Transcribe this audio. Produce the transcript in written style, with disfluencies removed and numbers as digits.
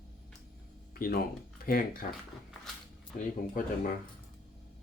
พี่น้องแพงครับ วันนี้ผมก็จะมา